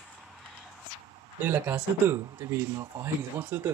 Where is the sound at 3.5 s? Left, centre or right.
Right.